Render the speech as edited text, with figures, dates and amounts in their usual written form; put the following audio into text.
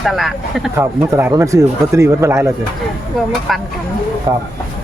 ตลาด ครับมุตลาดว่ามันซื้อลอตเตอรี่วัดไปหลายแล้วเจ้ เมื่อมาปันกัน ครับ